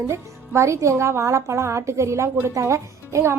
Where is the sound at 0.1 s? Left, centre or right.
Right.